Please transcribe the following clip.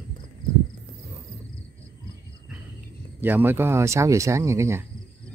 Giờ mới có 6 giờ sáng nha cả nhà.